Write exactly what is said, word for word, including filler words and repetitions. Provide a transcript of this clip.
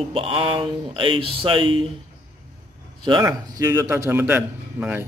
ព្រះអង្គអីសីច្រើនណាជាយកទៅច្រើនមែនតើហ្នឹងហើយ។